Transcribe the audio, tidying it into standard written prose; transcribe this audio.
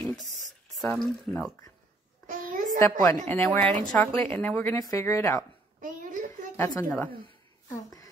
Needs some milk. Step one, and then we're adding chocolate, and then we're gonna figure it out. That's vanilla. Oh.